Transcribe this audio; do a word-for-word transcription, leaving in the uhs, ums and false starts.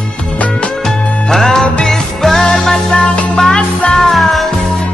Habis berbatang-batang.